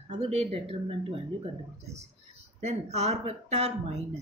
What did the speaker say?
அதோடைய டெட்டர்மினன்ட் வேல்யூ கண்டுபிடிச்சாச்சு. Then R vector minus.